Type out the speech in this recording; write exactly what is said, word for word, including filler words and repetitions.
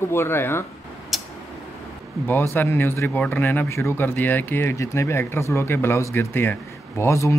को बोल रहा है। हाँ, बहुत सारे न्यूज़ रिपोर्टर ने ना शुरू कर दिया है कि जितने भी एक्टर्स लोग के ब्लाउज गिरते हैं, बहुत जूम।